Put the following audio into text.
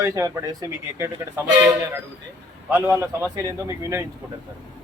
సమావేశం ఏర్పాటు చేస్తే మీకు ఎక్కడెక్కడ సమస్యలు ఉన్నాయని అడిగితే వాళ్ళు వాళ్ళ సమస్యలు ఏందో మీకు వినియోగించుకుంటారు సార్.